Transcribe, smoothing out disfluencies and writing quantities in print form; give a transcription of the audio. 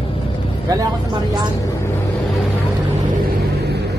Galing ako sa Marian.